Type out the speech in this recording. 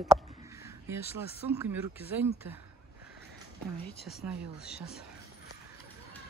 Я шла с сумками, руки заняты. Видите, остановилась сейчас.